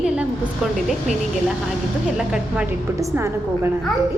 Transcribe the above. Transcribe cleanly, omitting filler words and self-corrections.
ಎಲ್ಲ ಮುಗಿಸ್ಕೊಂಡಿದ್ದೆ, ಕ್ಲೀನಿಂಗ್ ಎಲ್ಲ ಆಗಿತ್ತು. ಎಲ್ಲ ಕಟ್ ಮಾಡಿ ಇಟ್ಬಿಟ್ಟು ಸ್ನಾನಕ್ಕೆ ಹೋಗೋಣ ಅಂತೇಳಿ.